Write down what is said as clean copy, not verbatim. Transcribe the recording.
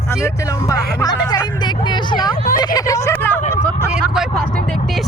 আমি হচ্ছে লম্বা। ফার্স্ট টাইম দেখতে এসলাম। ফার্স্ট টাইম দেখতে।